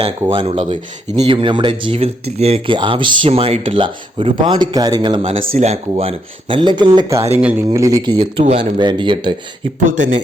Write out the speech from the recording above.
ക്കുവാനുള്ളത്. ഇനിയും നമ്മുടെ ജീവിതത്തിലേക്ക് ആവശ്യമായിട്ടുള്ള ഒരുപാട് കാര്യങ്ങൾ മനസ്സിലാക്കുവാനും നല്ല നല്ല കാര്യങ്ങൾ നിങ്ങളിലേക്ക് എത്തുവാനും വേണ്ടിയിട്ട് ഇപ്പോൾ തന്നെ.